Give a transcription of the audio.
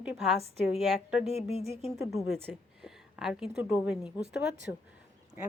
ভাসছে, ওই একটা বীজই কিন্তু ডুবেছে, আর কিন্তু ডোবেনি, বুঝতে পারছো?